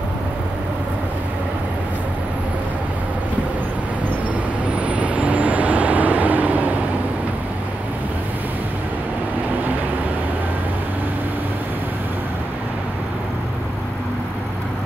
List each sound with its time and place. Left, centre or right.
4.8 s vehicle: right